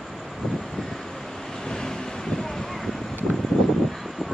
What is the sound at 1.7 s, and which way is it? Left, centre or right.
Vehicle, left.